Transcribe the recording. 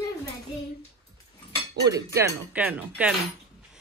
ওরে কেন কেন কেন?